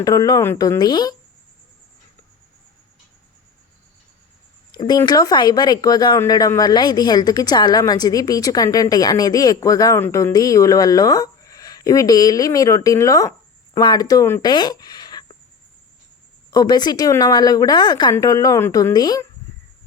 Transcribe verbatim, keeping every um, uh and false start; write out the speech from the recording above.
కంట్రోల్లో ఉంటుంది. దీంట్లో ఫైబర్ ఎక్కువగా ఉండడం వల్ల ఇది హెల్త్కి చాలా మంచిది. పీచు కంటెంట్ అనేది ఎక్కువగా ఉంటుంది ఈ ఉలవల్లో. ఇవి డైలీ మీ రొటీన్లో వాడుతూ ఉంటే ఒబెసిటీ ఉన్న వాళ్ళు కూడా కంట్రోల్లో ఉంటుంది.